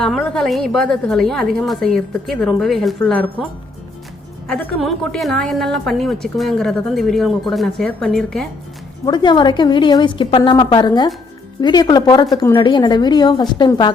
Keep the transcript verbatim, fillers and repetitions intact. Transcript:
அமல்களையும் இபாதத்துகளையும் அதிகமாக செய்யறதுக்கு இது ரொம்பவே ஹெல்ப்ஃபுல்லாக இருக்கும். அதுக்கு முன்கூட்டியே நான் என்னெல்லாம் பண்ணி வச்சுக்குவேங்கிறத தான் இந்த வீடியோ உங்கள் கூட நான் ஷேர் பண்ணியிருக்கேன். முடிஞ்ச வரைக்கும் வீடியோவை ஸ்கிப் பண்ணாமல் பாருங்கள். வீடியோக்குள்ளே போகிறதுக்கு முன்னாடி என்னோடய video first time பார்க்க.